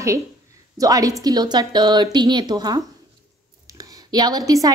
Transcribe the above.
आहे, जो 2.5 किलोचा टीन येतो हा. यावरती.